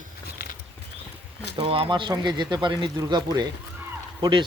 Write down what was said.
তো আমার সঙ্গে যেতে পারিনি দুর্গাপুরে।